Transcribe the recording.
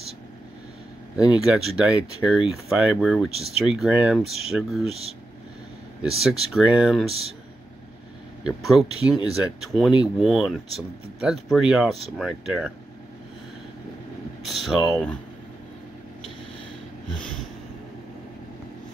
Then you got your dietary fiber, which is 3 grams. Sugars is 6 grams. Your protein is at 21. So that's pretty awesome right there. So.